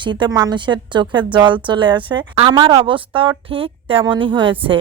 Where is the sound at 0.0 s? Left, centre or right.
Centre.